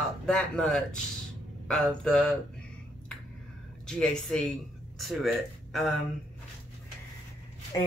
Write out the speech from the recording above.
That much of the GAC to it.